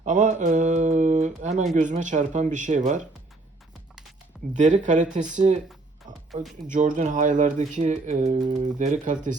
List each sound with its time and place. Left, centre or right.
0.0 s a sound: right
1.7 s speech: right
4.5 s speech: right
6.7 s speech: right